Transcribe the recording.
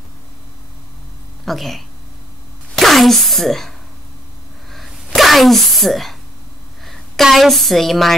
오케이. 该死，该死，该死 이 말.